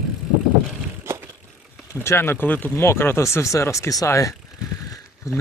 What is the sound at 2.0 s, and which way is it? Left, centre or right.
Speech, left.